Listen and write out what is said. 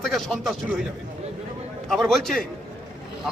থেকে সন্ত্রাস শুরু হয়ে যাবে। আবার বলছে।